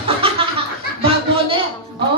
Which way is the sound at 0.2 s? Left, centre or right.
Centre.